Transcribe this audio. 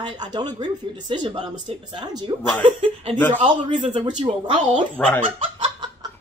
I don't agree with your decision, but I'm gonna stick beside you. Right. And these are all the reasons in which you are wrong. Right.